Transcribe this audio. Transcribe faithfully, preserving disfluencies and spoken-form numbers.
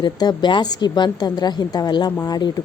ಇರುತ್ತೆ. ಬ್ಯಾಸ್ಗೆ ಬಂತಂದ್ರೆ ಇಂಥವೆಲ್ಲ ಮಾಡಿ.